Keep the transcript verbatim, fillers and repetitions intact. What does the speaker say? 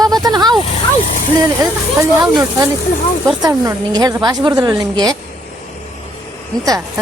ಬರ್ತಾನೆ ಹಾವು. ಅಲ್ಲಿ ಅಲ್ಲಿ ಅಲ್ಲಿ, ಅಲ್ಲಿ ಹಾವು ನೋಡಿ, ಅಲ್ಲಿ ಬರ್ತಾ ಉಂಟು ನೋಡಿ. ನಿಂಗೆ ಹೇಳ್ರೆ ಭಾಷೆ ಬರುದಿಲ್ಲ ನಿಮಗೆ ಎಂತ.